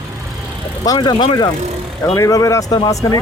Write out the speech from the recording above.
বামে যান, বামে যান। এখন এইভাবে রাস্তার মাঝখানে।